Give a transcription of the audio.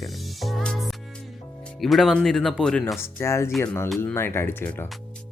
ഇവിടെ വന്നിരുന്നപ്പോൾ ഒരു നൊസ്റ്റാൾജിയ നന്നായിട്ട് അടിച്ചു കേട്ടോ.